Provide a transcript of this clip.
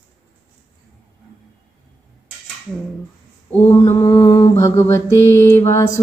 ओम नमो भगवते।